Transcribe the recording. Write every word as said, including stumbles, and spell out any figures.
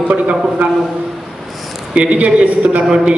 ఎప్పటికప్పుడు నన్ను ఎడ్యుకేట్ చేస్తున్నటువంటి.